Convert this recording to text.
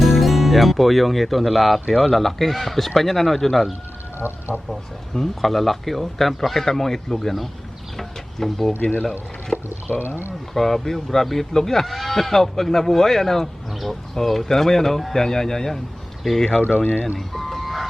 Yan po yung hito nila ate, oh, lalaki. Tapos pa niyan, ano, Junald? Opo, sir. Kalalaki, oh. Kaya pakita mo ang itlog yan, oh. Yung bogi nila, oh. Itlog ko, ah, grabe, oh, grabe itlog yan. Pag nabuhay, ano. Opo. Oh, tignan mo yan, oh. Yan, yan, yan, yan. Iihaw daw niya yan, eh.